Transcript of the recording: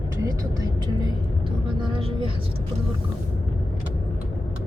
Czyli tutaj, czyli tu chyba należy wjechać w to podwórko.